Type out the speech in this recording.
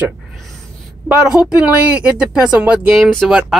But hopefully, it depends on what games, what